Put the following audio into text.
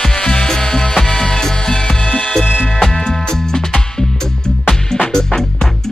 (no speech)